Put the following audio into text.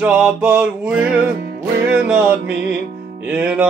But we're not mean in.